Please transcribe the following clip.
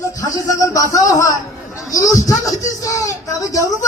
খাসি ছাগল বাঁচাও হয়, অনুষ্ঠান হইতেছে। আমি গৌরব।